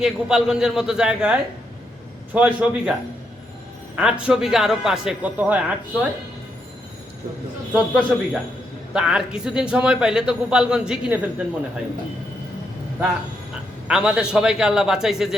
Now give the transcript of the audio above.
গোপালগঞ্জের মতো জায়গায় 600 বিঘা, 800 বিঘা আরো পাশে কত হয়? 8 6 1400 বিঘা। তা আর কিছুদিন সময় পাইলে তো গোপালগঞ্জই কিনে ফেলতেন মনে হয়। তা আমাদের সবাইকে আল্লাহ বাঁচাইছে যে।